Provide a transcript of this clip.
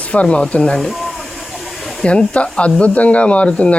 Transform అవుతుందండి. ఎంత అద్భుతంగా మారుతుందండి.